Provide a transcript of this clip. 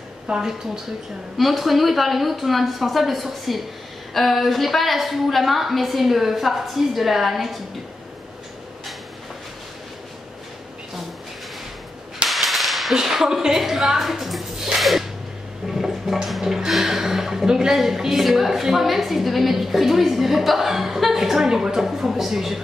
Parle de ton truc. Montre-nous et parle-nous de ton indispensable sourcil. Je l'ai pas là sous la main, mais c'est le Fartis de la Naked 2. Putain. J'en ai marre. Donc là j'ai pris le crayon. Je crois même si je devais mettre du crayon, ils se verraient pas. Putain, il est waterproof en plus, celui que j'ai pris.